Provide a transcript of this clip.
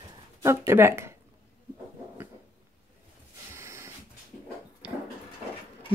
Oh, they're back.